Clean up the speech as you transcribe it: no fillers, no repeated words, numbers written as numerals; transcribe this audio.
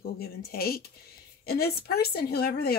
Equal give and take. And this person, whoever they